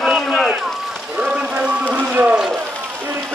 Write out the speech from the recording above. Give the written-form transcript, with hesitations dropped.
Van Ewijk, Robin van de Groendaal, Erik.